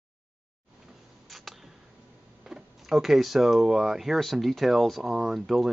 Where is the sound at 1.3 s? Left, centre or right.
Centre.